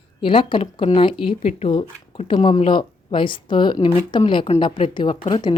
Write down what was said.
ఇలా కలుపుకున్న ఈ పిట్టు కుటుంబంలో వయసుతో నిమిత్తం లేకుండా ప్రతి ఒక్కరూ తిన.